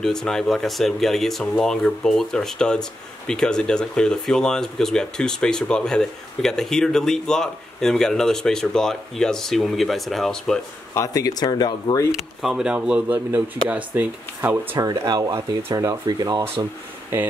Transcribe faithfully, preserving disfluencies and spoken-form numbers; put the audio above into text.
Do it tonight, but like I said, we got to get some longer bolts or studs because it doesn't clear the fuel lines, because we have two spacer blocks. We had the, we got the heater delete block, and then we got another spacer block. You guys will see when we get back to the house, but I think it turned out great. Comment down below, let me know what you guys think, how it turned out. I think it turned out freaking awesome. And